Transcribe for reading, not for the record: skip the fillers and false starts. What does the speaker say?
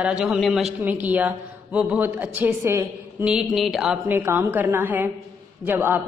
जो हमने मश्क में किया वो बहुत अच्छे से नीट नीट आपने काम करना है। जब आप।